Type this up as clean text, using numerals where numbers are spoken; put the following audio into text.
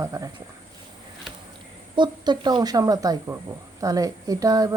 রাখলাম। প্রত্যেকটা অংশ আমরা তাই করব। তাহলে এটা।